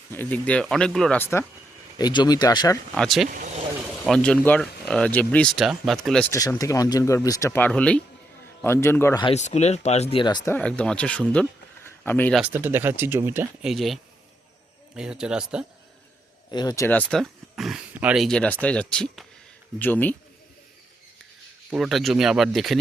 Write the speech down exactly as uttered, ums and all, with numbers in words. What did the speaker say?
এদিক দিয়ে অনেকগুলো রাস্তা এই জমিতে আসার আছে। অঞ্জনগড় যে ব্রিজটা, ভাতকুলা স্টেশন থেকে অঞ্জনগড় ব্রিজটা পার হলেই অঞ্জনগড় হাই স্কুলের পাশ দিয়ে রাস্তা একদম আছে সুন্দর। আমি এই রাস্তাটা দেখাচ্ছি জমিটা, এই যে এই হচ্ছে রাস্তা, এই হচ্ছে রাস্তা, আর এই যে রাস্তায় যাচ্ছি জমি, পুরোটা জমি আবার দেখে নিন।